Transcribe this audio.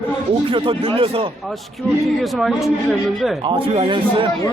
5km 더 늘려서. 아, 10km 뛰기 위해서 많이 준비를 했는데. 아, 준비 많이 했어요?